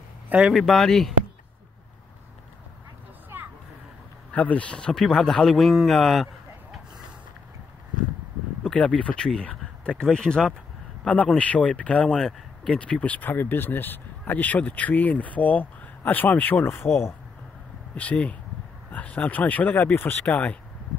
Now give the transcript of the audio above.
Everybody have this, some people have the Halloween, look at that beautiful tree. Decorations up. I'm not going to show it because I don't want to get into people's private business. I just show the tree in the fall. That's why I'm showing the fall. You see? So I'm trying to show, look at that beautiful sky.